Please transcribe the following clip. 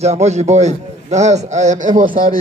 جامو ژیبوئے۔ نہ ہیس IMFو ساری۔